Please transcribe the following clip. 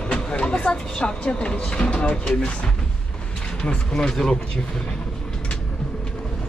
Apăsați pe 7, aici. Ok, mersi. Nu se cunosc deloc cifrele.